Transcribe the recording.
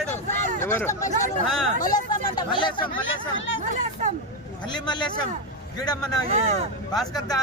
ఎవరు? మల్లేశం, మల్లేశం, మల్లి మల్లేశం. గీడ మన భాస్కర్.